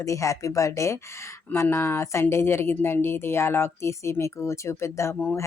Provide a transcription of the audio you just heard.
అది happy birthday. మొన్న Sunday జరిగిందండి ఇది. ఆ లాగ్ తీసి మీకు చూపిద్దాము.